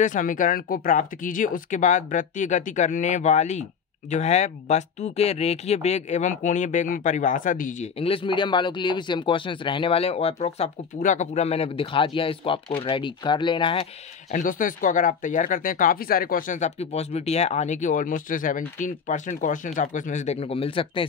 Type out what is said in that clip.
समीकरण को प्राप्त कीजिए। उसके बाद वृत्तीय गति करने वाली जो है वस्तु के रेखीय वेग एवं कोणीय वेग में परिभाषा दीजिए। इंग्लिश मीडियम वालों के लिए भी सेम क्वेश्चंस रहने वाले हैं और अप्रोक्स आपको पूरा का पूरा मैंने दिखा दिया है, इसको आपको रेडी कर लेना है। एंड दोस्तों इसको अगर आप तैयार करते हैं काफ़ी सारे क्वेश्चंस आपकी पॉसिबिलिटी है आने की, ऑलमोस्ट 17% क्वेश्चंस आपको इसमें से देखने को मिल सकते हैं।